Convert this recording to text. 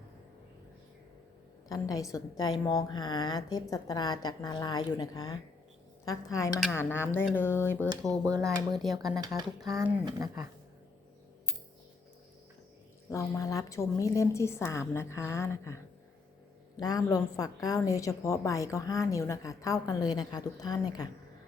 ท่านใดสนใจมองหาเทพสตราจากนารายณ์อยู่นะคะ ทักทายมาหาน้ำได้เลย เบอร์โทรเบอร์ไลน์เบอร์เดียวกันนะคะ ทุกท่านนะคะ เรามารับชมมีดเล่มที่3นะคะ ด้ามรวมฝัก 9 นิ้วเฉพาะใบก็ 5 นิ้วนะคะ เท่ากันเลยนะคะ ทุกท่านเนี่ยค่ะ